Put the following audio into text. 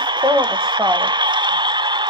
Kill all the trolls.